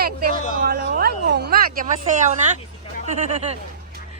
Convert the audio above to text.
งเต็มคอเลยโอ้ยงงมากอย่ามาเซลนะ